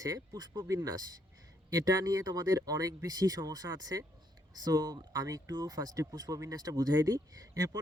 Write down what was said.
পুষ্পবিন্যাস, এটা নিয়ে তোমাদের অনেক বেশি সমস্যা আছে। সো আমি একটু ফার্স্টে পুষ্পবিন্যাসটা বুঝাই দিই, এরপর।